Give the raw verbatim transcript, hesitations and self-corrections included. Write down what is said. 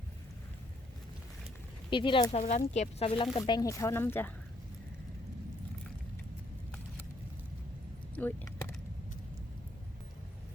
ปีที่เราสาวรันเก็บสาวรันกับแบ่งให้เขาน้ำจ้ะ อุ้ย